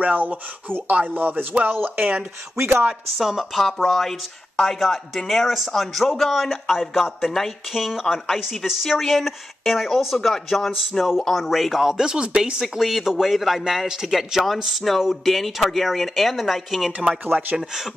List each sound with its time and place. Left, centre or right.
0.0 s speech: right
1.5 s speech: right
3.2 s a man's voice: centre
12.1 s speech: right
12.6 s a man's voice: centre
14.7 s a man's voice: centre